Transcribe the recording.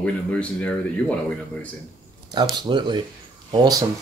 Win and lose in an area that you want to win and lose in. Absolutely. Awesome.